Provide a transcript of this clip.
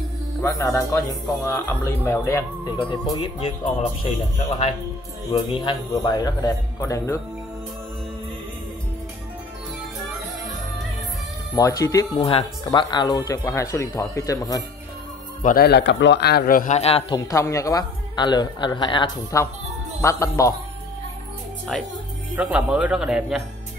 Các bác nào đang có những con âm ly mèo đen thì có thể phối ghép với con lọc xì này, rất là hay, vừa nghi hay vừa bày rất là đẹp, có đèn nước. Mọi chi tiết mua hàng các bác alo cho qua hai số điện thoại phía trên màn hình. Và đây là cặp loa AR2A thùng thông nha các bác, AR2A thùng thông, bát bánh bò. Đấy, rất là mới, rất là đẹp nha.